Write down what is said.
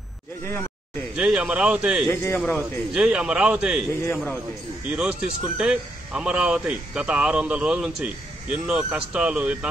జై అమరావతి, జై జై అమరావతి, జై అమరావతి, జై జై అమరావతి. ఈ రోజు తీసుకుంటే అమరావతి గత 600 రోజుల నుంచి ఎన్నో కష్టాలు.